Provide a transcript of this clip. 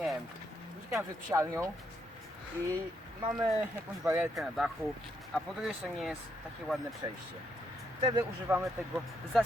Nie wiem, uciekamy przed psiarnią i mamy jakąś barierkę na dachu, a po drugiej stronie jest takie ładne przejście. Wtedy używamy tego.